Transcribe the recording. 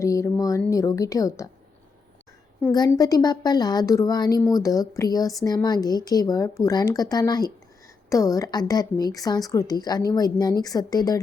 शरीर, मन निरोगी ठेवतात. गणपती बाप्पाला दुर्वा आणि मोदक प्रिय असण्यामागे केवळ पुराणकथा नाहीत, तर आध्यात्मिक, सांस्कृतिक आणि वैज्ञानिक सत्य.